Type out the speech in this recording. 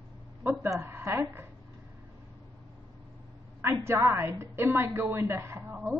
What the heck? I died. Am I going to hell?